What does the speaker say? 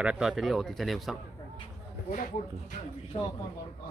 Rata tadi roti canai besar.